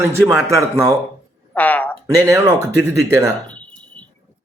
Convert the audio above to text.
నుంచి మాట్లాడుతున్నావు. నేనేమన్నా ఒక తిట్టు తిట్టానా?